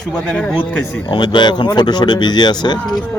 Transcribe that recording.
সুবাদে আমি বহুত খাইছি। অমিত ভাই এখন ফটোশুটে বিজি আছে।